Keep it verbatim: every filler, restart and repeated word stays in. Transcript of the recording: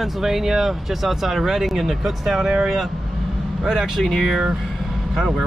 Pennsylvania, just outside of Reading in the Kutztown area, right actually near kind of where